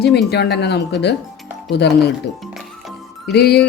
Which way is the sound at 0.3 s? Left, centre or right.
Left.